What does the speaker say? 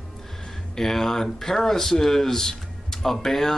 And PVRIS is a band.